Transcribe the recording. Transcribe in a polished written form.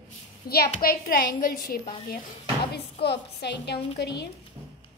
ये आपका एक ट्रायंगल शेप आ गया। अब इसको अपसाइड डाउन करिए।